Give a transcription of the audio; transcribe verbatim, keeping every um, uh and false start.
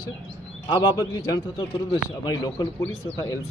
આ બાબતની જાણ થતાં તુરંત જ અમારી લોકલ પોલીસ તથા એલ.